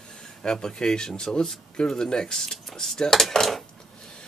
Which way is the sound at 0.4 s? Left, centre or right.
Centre.